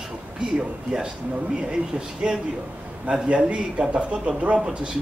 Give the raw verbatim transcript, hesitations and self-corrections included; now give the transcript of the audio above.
Σου πει ότι η αστυνομία είχε σχέδιο να διαλύει κατά αυτόν τον τρόπο τις.